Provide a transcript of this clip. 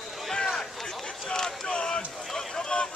Get the job done! Come over.